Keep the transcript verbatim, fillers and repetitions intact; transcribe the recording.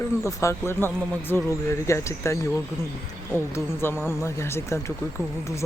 Da farklarını anlamak zor oluyor. Yani gerçekten yorgun olduğum zamanla gerçekten çok uykum olduğum.